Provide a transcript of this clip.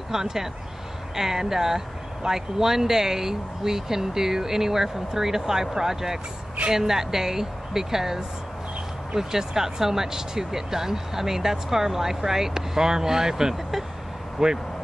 Content. And like one day we can do anywhere from 3 to 5 projects in that day because we've just got so much to get done. I mean, that's farm life, right? Farm life, and we